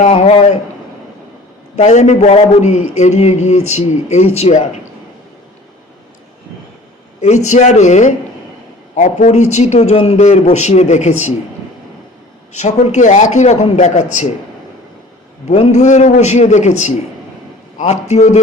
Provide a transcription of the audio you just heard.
না হয়, তাই আমি বরাবরই এড়িয়ে গিয়েছি এই চেয়ার। এই চেয়ারে অপরিচিত জনদের বসিয়ে দেখেছি, সকলকে একই রকম দেখাচ্ছে। বন্ধুদেরও বসিয়ে দেখেছি, আত্মীয়দের।